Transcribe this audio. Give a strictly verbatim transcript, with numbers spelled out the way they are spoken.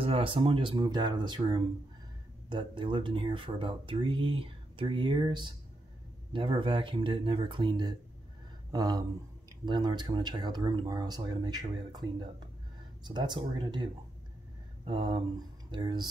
Uh, someone just moved out of this room that they lived in here for about three, three years. Never vacuumed it, never cleaned it. Um, landlord's coming to check out the room tomorrow, so I gotta make sure we have it cleaned up. So that's what we're gonna do. Um, there's